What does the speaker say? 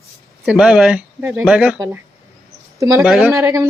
Bye bye. Bye bye. Bye कर. पप्पाला. तुम्हाला बाय कर. करमणार आहे का?